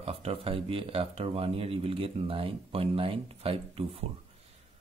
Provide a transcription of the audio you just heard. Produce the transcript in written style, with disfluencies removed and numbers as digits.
After 5 year, after 1 year you will get 9.9524.